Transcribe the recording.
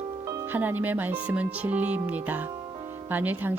하나님의 말씀은 진리입니다. 만일